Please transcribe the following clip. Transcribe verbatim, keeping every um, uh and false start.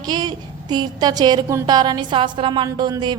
తీర్థ చేరుకుంటారని శాస్త్రం అంటుంది.